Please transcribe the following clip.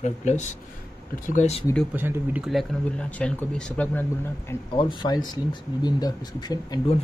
Plus. तो guys, video पसंद तो वीडियो को लाइक करना भूलना, चैनल को भी सब्सक्राइब करना भूलना, and all files links will be in the description and don't.